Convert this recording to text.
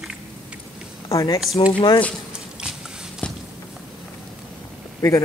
Our next movement, we're going to